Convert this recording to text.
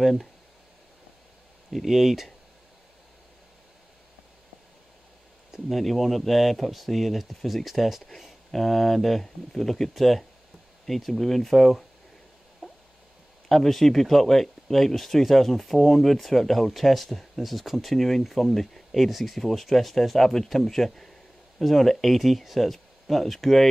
88, 91 up there, perhaps the physics test. And if you look at HWiNFO, average GPU clock rate was 3,400 throughout the whole test. This is continuing from the 8064 stress test. Average temperature was around at 80, so that was great.